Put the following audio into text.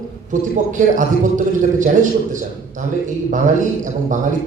প্রতিপক্ষের আধিপত্যকে যদি আপনি চ্যালেঞ্জ করতে চান, তাহলে এই বাঙালি এবং বাঙালি।